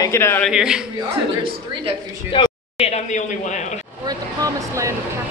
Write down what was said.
Get out of here. We are. There's 3 Deku shoes. Oh, shit, I'm the only one out. We're at the promised land of